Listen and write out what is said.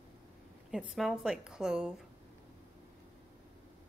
It smells like clove.